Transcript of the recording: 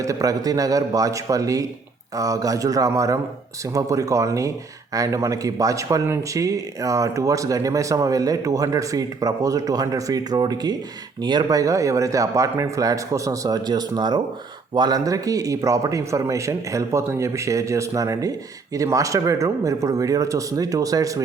అయితే ప్రగతి నగర్, బాచుపల్లి, గాజుల Ramaram, Simhapuri colony and మనకి బాచుపల్లి నుంచి టువర్డ్స్ గండిమైసమ్మ వెళ్ళే 200 feet propose 200 feet రోడ్కి నియర్ బైగా ఎవరైతే అపార్ట్మెంట్ ఫ్లాట్స్ కోసం సర్చ్ చేస్తున్నారో వాళ్ళందరికీ ఈ property information help అవుతుందని చెప్పి షేర్ చేస్తున్నానండి. ఇది మాస్టర్ బెడ్రూమ్. మీరు ఇప్పుడు వీడియోలో చూస్తుంది. Two sides.